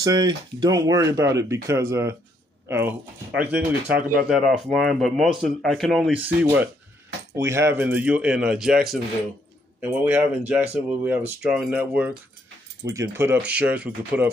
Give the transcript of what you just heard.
Say, don't worry about it because I think we can talk about that offline. But I can only see what we have in Jacksonville, and what we have in Jacksonville, we have a strong network. We can put up shirts. We can put up.